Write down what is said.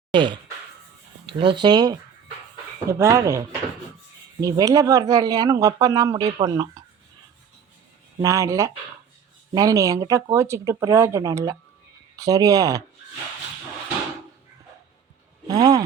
Lucy, இங்க பாரு, நீ வெளில போகிறதா இல்லையான்னு உங்கள் அப்பா தான் முடிவு பண்ணணும், நான் இல்லை. அதனால நீ என்கிட்ட கோச்சிக்கிட்டு பிரயோஜனம் இல்லை, சரியா? ஆ.